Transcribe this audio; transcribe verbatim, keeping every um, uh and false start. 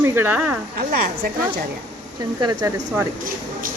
ಸ್ವಾಮಿಗಳ? ಅಲ್ಲ, ಶಂಕರಾಚಾರ್ಯ. ಶಂಕರಾಚಾರ್ಯ, ಸಾರಿ.